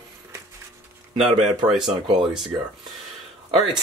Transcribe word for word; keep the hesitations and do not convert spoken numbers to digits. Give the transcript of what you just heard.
Not a bad price on a quality cigar. All right.